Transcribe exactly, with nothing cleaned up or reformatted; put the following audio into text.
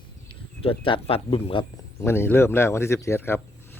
จวดจัดปัดบึ้มครับมันนี่เริ่มแล้ววันที่สิบเจ็ดครับ